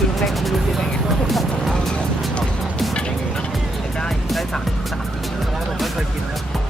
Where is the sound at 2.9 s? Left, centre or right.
Left.